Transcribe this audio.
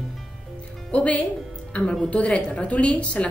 O bé, amb el botó dret del ratolí,